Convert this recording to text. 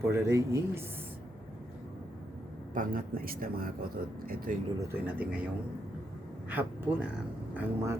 For the day is pangat na isda, mga kautot. Ito yung lulutuin natin ngayong hapunan. Ang mga